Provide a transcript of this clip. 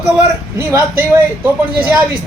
કવરની વાત થઈ હોય તો પણ જે છે આ.